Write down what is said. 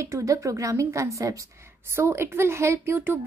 To the programming concepts. So it will help you to